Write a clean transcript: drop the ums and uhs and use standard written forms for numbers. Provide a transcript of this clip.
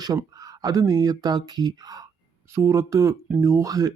അത് നിയ്യത്താക്കി സൂറത്ത് നൂഹ്.